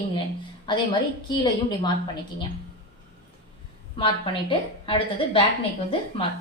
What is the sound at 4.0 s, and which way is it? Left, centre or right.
A woman's voice, centre.